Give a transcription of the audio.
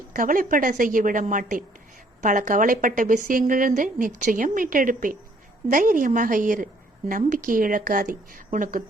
கவலைப்பட செய்ய விட மாட்டேன். பல கவலைப்பட்ட விஷயங்களிலிருந்து நிச்சயம் மீட்டெடுப்பேன். தைரியமாக இரு, நம்பிக்கை இழக்காதே. உனக்கு.